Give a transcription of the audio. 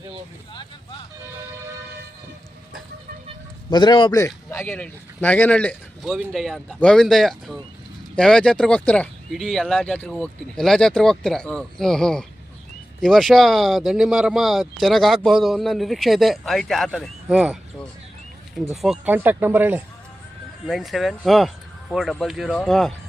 ಮಧುರೆ ಹೋಬ್ಳಿ. ನಾಗೇನಹಳ್ಳಿ. ನಾಗೇನಹಳ್ಳಿ. ಗೋವಿಂದಯ್ಯ ಅಂತ. ಗೋವಿಂದಯ್ಯ. ಯಾವ್ಯಾವ ಜಾತ್ರೆಗೆ ಹೋಗ್ತೀರಾ? ಇಡೀ ಎಲ್ಲ ಜಾತ್ರೆಗೂ ಹೋಗ್ತೀನಿ. ಎಲ್ಲ ಜಾತ್ರೆಗೆ ಹೋಗ್ತೀರಾ? ಹ್ಞೂ. ಹಾಂ, ಈ ವರ್ಷ ದಂಡಿ ಮಾರಮ್ಮ ಚೆನ್ನಾಗಿ ಆಗ್ಬಹುದು ಅನ್ನೋ ನಿರೀಕ್ಷೆ ಇದೆ. ಆಯ್ತು, ಆತದೆ. ಹಾಂ, ನಿಮ್ಮದು ಕಾಂಟ್ಯಾಕ್ಟ್ ನಂಬರ್ ಹೇಳಿ. 97 400.